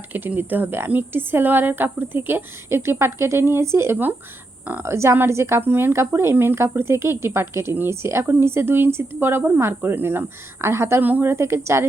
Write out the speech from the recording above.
কেটে নিতে হবে। আমি একটি সেলোয়ারের কাপড় থেকে একটি পাট কেটে নিয়েছি এবং জামার যে কাপড় মেন কাপড়, এই মেন কাপড় থেকে একটি পাট কেটে নিয়েছি। এখন নিচে 2 ইঞ্চি বরাবর মার্ক করে নিলাম। আর হাতার মোহরা থেকে 4